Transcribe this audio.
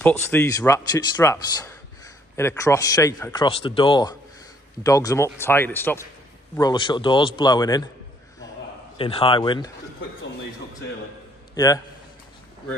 Puts these ratchet straps in a cross shape across the door, dogs them up tight, and it stops roller shutter doors blowing in high wind. Just clips on these hooks here, look. Yeah.